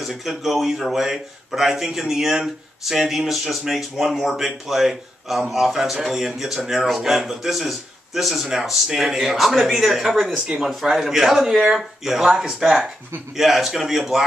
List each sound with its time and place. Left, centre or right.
0.0 s a man's voice: centre
10.3 s speech: centre
10.7 s a man's voice: centre